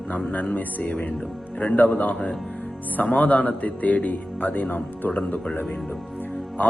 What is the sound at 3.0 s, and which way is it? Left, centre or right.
Speech, left.